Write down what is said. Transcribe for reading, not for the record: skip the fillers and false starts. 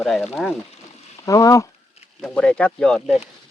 ได้ละมั้ง เอา ยังบ่ได้จักยอดเลย